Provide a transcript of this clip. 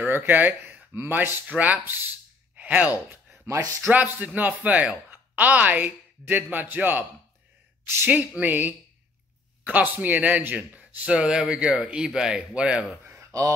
Okay? My straps held. My straps did not fail. I did my job. Cheap me cost me an engine. So there we go. eBay, whatever.